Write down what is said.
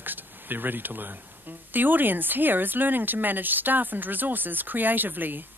They're ready to learn. The audience here is learning to manage staff and resources creatively.